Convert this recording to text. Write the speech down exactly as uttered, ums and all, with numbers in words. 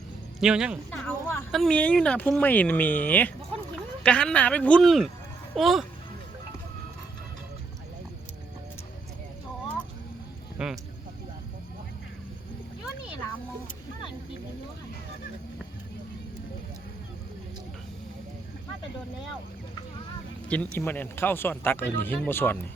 เหี่ยวยัง หนาวอ่ะ นั่นเมียอยู่หน้าพุ่มไม้นี่แหม คนกิน กะหันหน้าไปพุ่น โอ้ โห อืม อยู่นี่ล่ะมองข้างหลังกินกันอยู่หั่นมาแต่โดนแล้ว กินอิ่มบ่เนี่ยข้าวซ้อนตักเอานี่เห็นบ่ซ้อนนี่